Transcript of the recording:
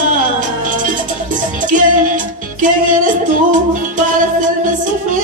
¿Quién eres tú para hacerme sufrir?